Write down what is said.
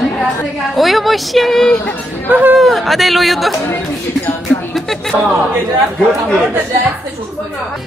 Uyumuş yay. Adel uyudu.